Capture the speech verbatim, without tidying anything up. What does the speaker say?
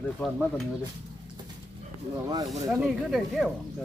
ได้ฟันมาตอนนี้เลย อันนี้คือได้เที่ยว